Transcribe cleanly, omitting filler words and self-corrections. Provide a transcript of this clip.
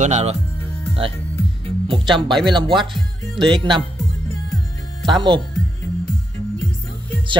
Cỡ nào rồi. Đây, 175W DX5 8 ôm.